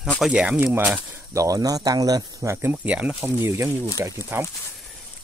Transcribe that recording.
Nó có giảm nhưng mà độ nó tăng lên và cái mức giảm nó không nhiều giống như vườn kẹo truyền thống.